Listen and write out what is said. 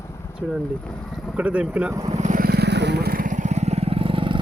చూడండి, ఒక్కటే తెంపిన కొమ్మ.